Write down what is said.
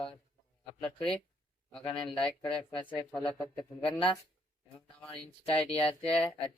Upload করি, ওখানে like করে পাশে ফলো করতে ভুলবেন না। এবং আমার ইনস্টা আইডি আছে।